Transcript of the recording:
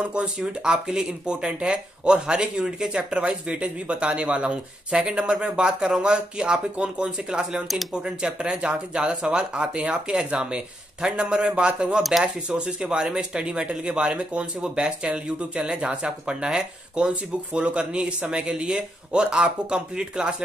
कौन सी यूनिट आपके लिए इंपॉर्टेंट है और हर एक यूनिट के chapter wise weightage भी बताने वाला हूं। सेकंड नंबर पर मैं बात कर रहा हूं कि आपके कौन कौन से क्लास 11 के इंपॉर्टेंट चैप्टर हैं जहां के ज्यादा सवाल आते हैं आपके एग्जाम में। थर्ड नंबर में बात करूंगा बेस्ट रिसोर्सेज के बारे में, स्टडी मटेरियल के बारे में, कौन से वो best channel YouTube channel है जहां से आपको पढ़ना है, कौन सी बुक फॉलो करनी है इस समय के लिए, और आपको कंप्लीट क्लास।